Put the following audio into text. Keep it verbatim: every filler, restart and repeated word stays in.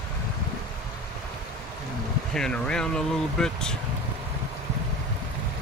And we'll pan around a little bit.